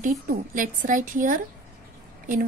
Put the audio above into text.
2. Let's write here. In